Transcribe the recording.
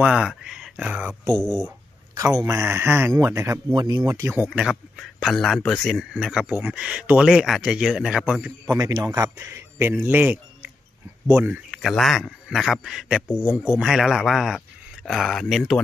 ว่า ปู่เข้ามา 5 งวดนะครับ งวดนี้งวดที่ 6 นะครับ พันล้านเปอร์เซ็นต์นะครับผม ตัวเลขอาจจะเยอะนะครับ พ่อแม่พี่น้องครับ เป็นเลข บนกับล่างนะครับ แต่ปู่วงกลมให้แล้วล่ะว่า เน้นตัว